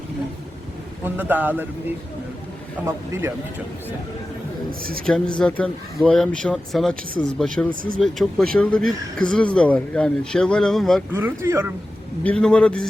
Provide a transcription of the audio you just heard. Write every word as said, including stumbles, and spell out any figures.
Bunda da ağlarım diye bilmiyorum. Ama biliyorum ki çok güzel. Siz kendiniz zaten doğayan bir şan- sanatçısınız, başarılısınız ve çok başarılı bir kızınız da var. Yani Şevval Hanım var. Gurur duyuyorum. Bir numara dizisi.